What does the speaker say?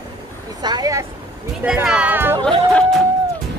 Visayas, Mindanao.